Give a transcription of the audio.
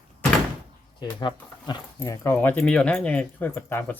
โอเคครับอ่ะยังไงก็หวังว่าจะมีประโยชน์นะยังไงช่วยกดตามกด